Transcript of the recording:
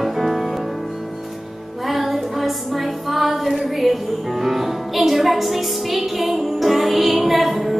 Well, it was my father, really. Indirectly speaking, Daddy never.